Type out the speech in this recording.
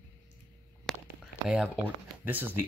They have, this is the